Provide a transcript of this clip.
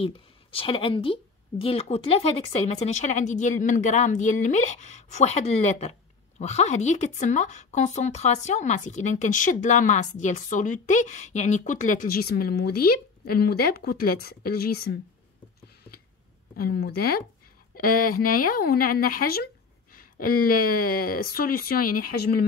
شحال عندي ديال الكتلة في هذاك السائل، مثلا شحال عندي ديال من غرام ديال الملح في واحد اللتر. واخا، هذه هي كتسمى concentration massique. إذا كنشد la masse ديال ال soluté، يعني كتلة الجسم المذاب، كتلة الجسم المذاب هنايا، وهنا عندنا حجم ال solution، يعني حجم.